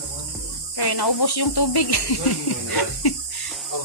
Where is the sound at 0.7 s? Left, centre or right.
Left.